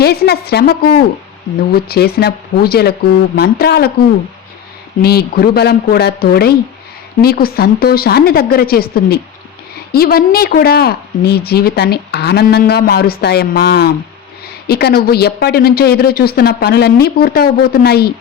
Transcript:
చేసిన శ్రమకు, నువ్వు చేసిన పూజలకు, మంత్రాలకు నీ గురుబలం కూడా తోడై నీకు సంతోషాన్ని దగ్గర చేస్తుంది. ఇవన్నీ కూడా నీ జీవితాన్ని ఆనందంగా మారుస్తాయమ్మా. ఇక నువ్వు ఎప్పటి నుంచో ఎదురు చూస్తున్న పనులన్నీ పూర్తవబోతున్నాయి.